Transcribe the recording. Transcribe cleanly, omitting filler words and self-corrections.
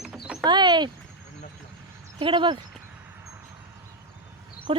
अय, तिकडे बघ. कुठे?